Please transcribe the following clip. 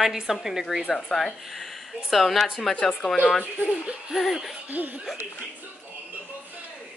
90 something degrees outside. So not too much else going on.